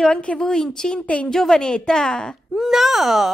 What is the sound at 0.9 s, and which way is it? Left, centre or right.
Speech, left.